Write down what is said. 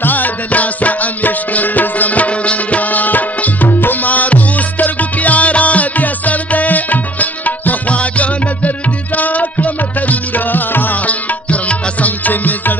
ستا د لاسه همیش ګرځم وروره. خمارو سترګو کې یاره دې اثر دی، په خواږه نظر دې زه کړمه تروره. خورم قسم چې مې زړه.